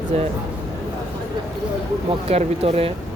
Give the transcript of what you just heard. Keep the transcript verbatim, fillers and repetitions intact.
যে মক্কার ভিতরে।